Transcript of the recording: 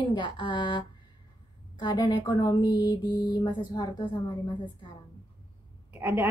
Nggak keadaan ekonomi di masa Soeharto sama di masa sekarang? Keadaan.